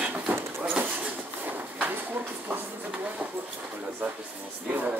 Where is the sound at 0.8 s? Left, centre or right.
Right.